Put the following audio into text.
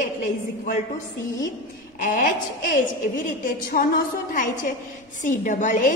એટલે is equal to CHH. એવી રીતે છ નો શું થાય છે? C double.